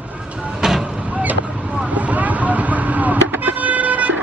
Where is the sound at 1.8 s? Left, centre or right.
Right.